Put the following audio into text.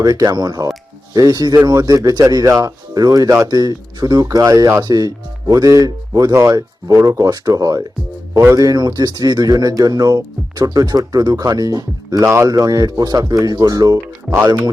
তবে কেমন হয়। এই শীতের মধ্যে বেচারিরা রোজ রাতে শুধু গায়ে আসে, ওদের বোধহয় বড় কষ্ট হয়। পরদিন মুচি স্ত্রী দুজনের জন্য ছোট্ট ছোট্ট দুখানি লাল রঙের পোশাক তৈরি করলো আর।